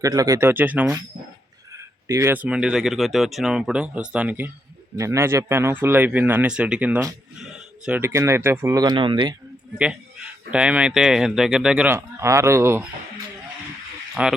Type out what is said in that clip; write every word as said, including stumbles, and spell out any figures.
మార్కెట్లోకి అయితే వచ్చేసినాము. టీవీఎస్ మండి దగ్గరికి అయితే వచ్చినాము ఇప్పుడు ప్రస్తుతానికి. నిన్నే చెప్పాను, ఫుల్ అయిపోయింది అన్ని షెడ్ కింద. షెడ్ కింద అయితే ఫుల్గానే ఉంది. ఓకే, టైం అయితే దగ్గర దగ్గర ఆరు ఆరు.